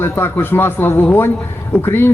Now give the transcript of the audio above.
Також масла в вогонь. Українські.